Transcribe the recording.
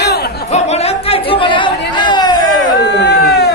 เข้ามาแล้วใกล้เข้ามาแล้วเอ้ย